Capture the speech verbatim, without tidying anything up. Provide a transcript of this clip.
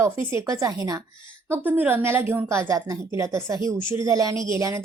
Office एकच आहे ना, मग तुम्ही रम्याला घेऊन का जात नाही? तिला तसाही उशीर झाला आणि गेल्यानंतर.